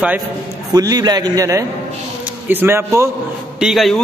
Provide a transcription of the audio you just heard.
Five fully black engine है। इसमें आपको टी का यूज।